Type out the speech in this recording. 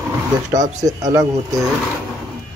Desktop से अलग होते हैं।